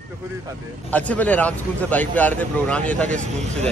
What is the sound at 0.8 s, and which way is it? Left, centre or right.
A man's voice, centre.